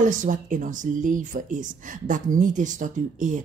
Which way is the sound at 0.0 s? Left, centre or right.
Right.